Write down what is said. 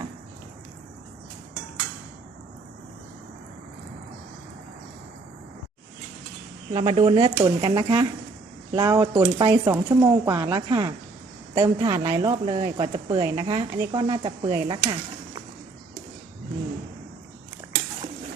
เรามาดูเนื้อตุ๋นกันนะคะ เราตุ๋นไป2 ชั่วโมงกว่าแล้วค่ะ เติมถ่านหลายรอบเลยกว่าจะเปื่อยนะคะ อันนี้ก็น่าจะเปื่อยแล้วค่ะ นี่